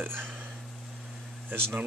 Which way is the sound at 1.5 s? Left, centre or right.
Right.